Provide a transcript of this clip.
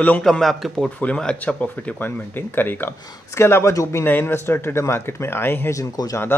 तो long term में आपके पोर्टफोलियो में अच्छा प्रॉफिट कॉइन मेंटेन करेगा। इसके अलावा जो भी नए investor trader market में आए हैं, जिनको ज़्यादा